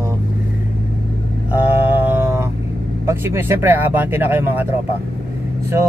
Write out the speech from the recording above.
Pag siyempre abante na kayo mga tropa. So